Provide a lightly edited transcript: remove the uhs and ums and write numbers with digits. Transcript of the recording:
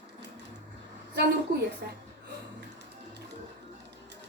Zanurkuję se.